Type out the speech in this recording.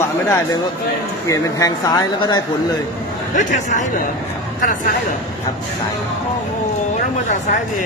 ไม่ได้เลยว่าเปลี่ยนเป็นแทงซ้ายแล้วก็ได้ผลเลย เฮ้ยแทงซ้ายเหรอขนาดซ้ายเหรอ ครับซ้าย โอ้โหนักมวยจากซ้ายนี่